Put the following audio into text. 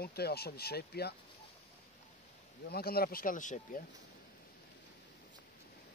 Monte, ossa di seppia. Dobbiamo anche andare a pescare le seppie.